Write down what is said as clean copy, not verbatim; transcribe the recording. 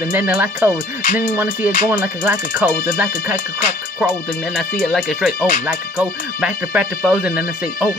And then I like cold. And then you want to see it going like a cold, and like a crow, and then I see it like a straight oh, like a cold, back to back to foes, and then I say oh,